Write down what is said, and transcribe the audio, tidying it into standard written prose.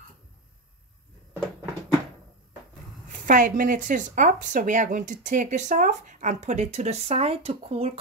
5 minutes is up, so we are going to take this off and put it to the side to cool.